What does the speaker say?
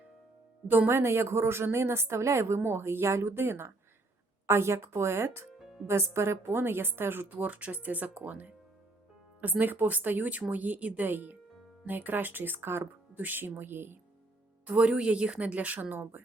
До мене, як горожанина, ставляй вимоги, я людина, а як поет без перепони я стежу творчості закони. З них повстають мої ідеї, найкращий скарб душі моєї. Творю я їх не для шаноби.